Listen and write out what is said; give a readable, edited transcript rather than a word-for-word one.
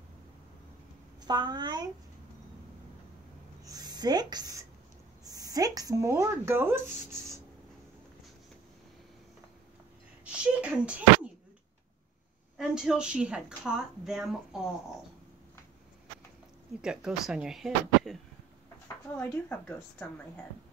5, 6, 6 more ghosts? She continued until she had caught them all. You've got ghosts on your head, too. Oh, I do have ghosts on my head.